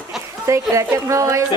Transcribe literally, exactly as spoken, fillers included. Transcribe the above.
ใส่เกลือจักหน่อย.